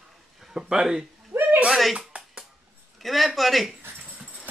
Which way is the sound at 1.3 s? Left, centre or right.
Right.